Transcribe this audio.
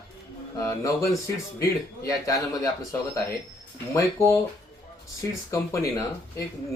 नवगन seeds Beed या चॅनलमध्ये आपलं स्वागत आहे. मैको सीड्स कंपनीनं एक